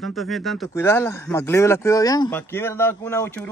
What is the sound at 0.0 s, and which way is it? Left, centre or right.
Speech, centre.